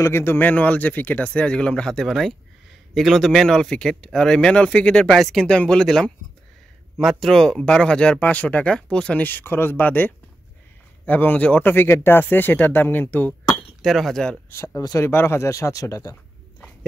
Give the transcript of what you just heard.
এগুলো কিন্তু ম্যানুয়াল যে ফিকেট আছে, যেগুলো আমরা হাতে বানাই, এগুলো কিন্তু ম্যানুয়াল ফিকেট। আর এই ম্যানুয়াল ফিকেটের প্রাইস কিন্তু আমি বলে দিলাম মাত্র 12,500 টাকা পৌঁছানি খরচ বাদে। এবং যে অটো ফিকেটটা আছে সেটার দাম কিন্তু 12,700 টাকা।